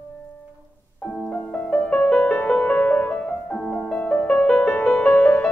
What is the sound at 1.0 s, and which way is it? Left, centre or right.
Music, left.